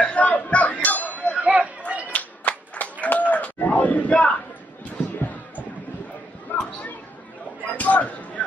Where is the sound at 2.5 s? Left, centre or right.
Left.